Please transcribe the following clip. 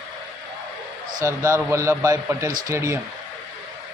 Sardar Vallabhbhai Patel stadium.